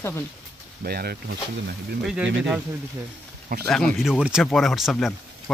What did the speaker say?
ভাই আর একটু হোয়াটসঅ্যাপ দেন না। এখন ভিডিও করছে, পরে হোয়াটসঅ্যাপ নেন।